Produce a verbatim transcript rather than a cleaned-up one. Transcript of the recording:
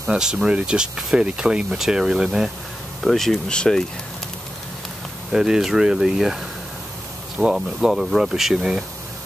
That's some really just fairly clean material in here, but as you can see, it is really uh, a lot of, a lot of rubbish in here.